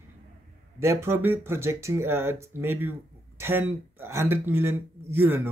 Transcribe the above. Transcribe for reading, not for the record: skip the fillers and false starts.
They're probably projecting maybe 10, 100 million, you don't know.